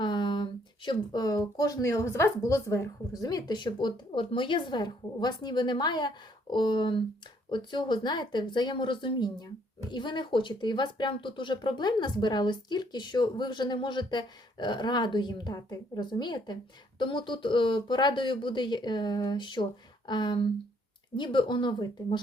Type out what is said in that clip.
Щоб кожного з вас було зверху, розумієте? Щоб от моє зверху, у вас ніби немає оцього, знаєте, взаєморозуміння. І ви не хочете, і у вас прям тут уже проблем назбиралось стільки, що ви вже не можете раду їм дати, розумієте? Тому тут порадою буде що? Ніби оновити.